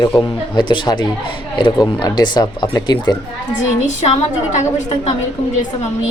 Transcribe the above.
এরকম হয়তো শাড়ি, এরকম ড্রেস আপ আপনি কিনতেন? জি নিশ্চয়, আমার যদি টাকা পয়সা থাকতো আমি এরকম ড্রেস আপ আমি।